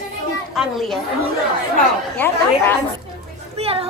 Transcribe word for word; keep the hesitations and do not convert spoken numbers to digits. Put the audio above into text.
I'm Leah. Oh, Yeah, no problem. We got a